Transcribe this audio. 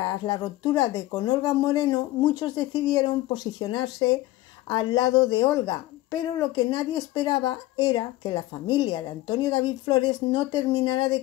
Tras la ruptura con Olga Moreno, muchos decidieron posicionarse al lado de Olga, pero lo que nadie esperaba era que la familia de Antonio David Flores no terminara de